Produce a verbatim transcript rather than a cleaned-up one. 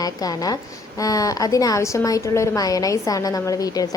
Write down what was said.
സ്നാക്കാണ്. അതിനാവശ്യമായിട്ടുള്ളൊരു മയണൈസാണ് നമ്മൾ വീട്ടിൽ.